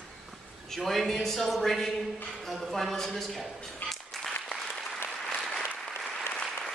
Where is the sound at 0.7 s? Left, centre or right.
Centre.